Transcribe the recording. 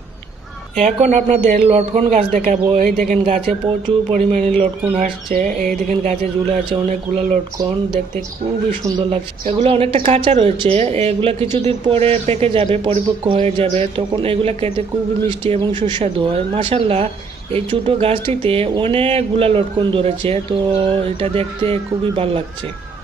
এখন আপনাদের লটকন গাছ দেখাবো। এই দেখেন গাছে প্রচুর পরিমাণে লটকন আসছে। এই দেখেন গাছে ঝুলে আছে অনেকগুলো লটকন, দেখতে খুবই সুন্দর লাগছে। এগুলো অনেকটা কাঁচা রয়েছে, এগুলো কিছুদিন পরে পেকে যাবে, পরিপক্ক হয়ে যাবে, তখন এগুলো খেতে খুবই মিষ্টি এবং সুস্বাদু হয়। মাশাআল্লাহ, এই ছোট গাছটিতে অনেকগুলা লটকন ধরেছে, তো এটা দেখতে খুবই ভালো লাগছে।